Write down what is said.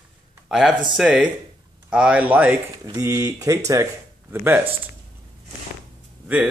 I have to say, I like the Keitech the best.